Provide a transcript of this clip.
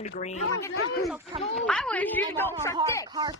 Green. I wish you don't suck dick.